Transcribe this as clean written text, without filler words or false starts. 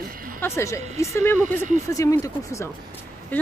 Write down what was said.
Ou seja, isso também é uma coisa que me fazia muita confusão. Eu já